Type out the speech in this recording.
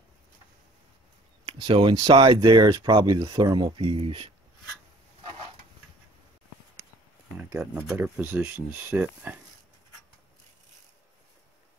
So inside there is probably the thermal fuse. I got in a better position to sit.